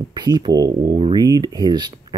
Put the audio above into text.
People will read his